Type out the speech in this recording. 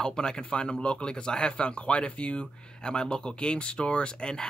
Hoping I can find them locally, because I have found quite a few at my local game stores and